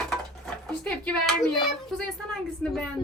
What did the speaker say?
Hiç tepki vermiyor. Kuzey, sen hangisini beğendin?